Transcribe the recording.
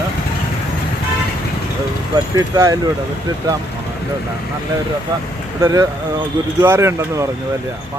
വെട്ടിട്ടായാലും വെട്ടിട്ടാ നല്ലൊരു രസം. ഇവിടെ ഒരു ഗുരുദ്വാര ഉണ്ടെന്ന് പറഞ്ഞു വലിയ. അപ്പം.